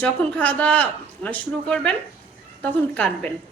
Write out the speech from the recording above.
যখন খাওয়া দাওয়া শুরু করবেন তখন কাটবেন।